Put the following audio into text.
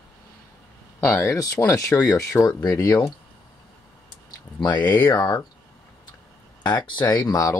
Hi, I just want to show you a short video of my AR XA Model.